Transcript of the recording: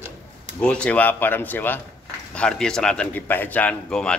गो सेवा परम सेवा, भारतीय सनातन की पहचान गौ माता।